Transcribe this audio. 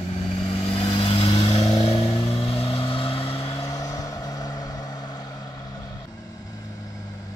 (no speech)